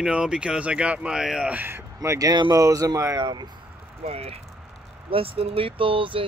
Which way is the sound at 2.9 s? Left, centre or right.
Right.